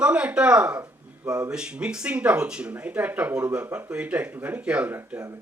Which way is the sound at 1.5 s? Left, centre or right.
Centre.